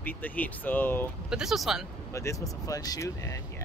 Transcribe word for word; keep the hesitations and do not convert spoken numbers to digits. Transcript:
Beat the heat, so. But this was fun. But this was a fun shoot, and yeah.